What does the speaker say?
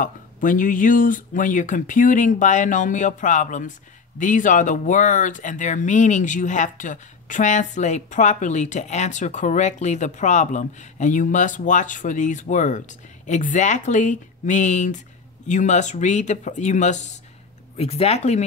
When you're computing binomial problems, these are the words and their meanings you have to translate properly to answer correctly the problem, and you must watch for these words. Exactly means you must read the, you must, exactly means